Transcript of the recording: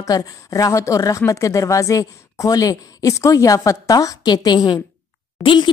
कर राहत और रहमत के दरवाजे खोले, इसको या फत्ताह कहते हैं। दिल की।